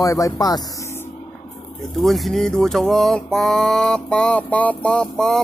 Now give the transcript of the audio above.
Bypass. Dia turun sini dua corong, pa pa pa pa pa.